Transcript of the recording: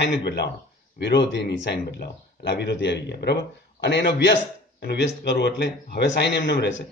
જ બદલાવાનો, વિરોધીની સાઇન બદલાવો, એટલે આ વિરોધી આવી ગયા, બરાબર? અને એનો વ્યસ્ત, એનું વ્યસ્ત કરવું એટલે હવે સાઇન એમને એમ રહેશે.